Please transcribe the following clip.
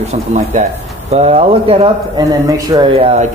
Or something like that. But I'll look that up and then make sure I